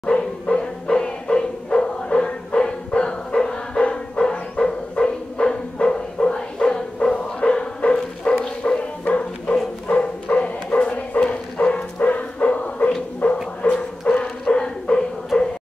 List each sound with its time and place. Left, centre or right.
0.0 s music: left
8.6 s music: left
9.1 s bow-wow: left
9.8 s bow-wow: left
13.2 s dog: left
14.0 s bow-wow: left
14.4 s dog: left
15.3 s music: left